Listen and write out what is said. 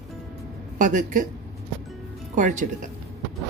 പതുക്കെ കുഴച്ചെടുക്കാം.